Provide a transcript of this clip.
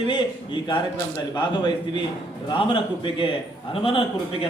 ಈ ಕಾರ್ಯಕ್ರಮದಲ್ಲಿ ಭಾಗವಹಿಸ್ತೀವಿ. ರಾಮನ ಕೃಪೆಗೆ, ಹನುಮನ ಕೃಪೆಗೆ.